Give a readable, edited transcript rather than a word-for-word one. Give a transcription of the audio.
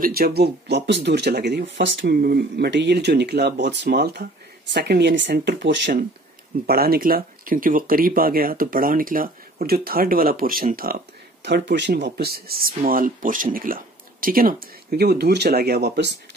जब वो वापस दूर चला गया, देखिए फर्स्ट मटेरियल जो निकला बहुत स्मॉल था, सेकंड यानी सेंटर पोर्शन बड़ा निकला क्योंकि वो करीब आ गया तो बड़ा निकला, और जो थर्ड वाला पोर्शन था, थर्ड पोर्शन वापस स्मॉल पोर्शन निकला, ठीक है ना, क्योंकि वो दूर चला गया वापस।